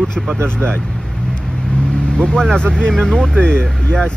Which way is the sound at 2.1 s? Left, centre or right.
Left.